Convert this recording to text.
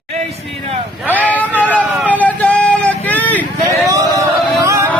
Jai Sriram. Rama Lakshmana Janaki.